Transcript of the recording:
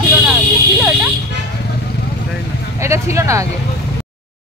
ছিল না আগে, ছিল এটা? এটা ছিল না আগে।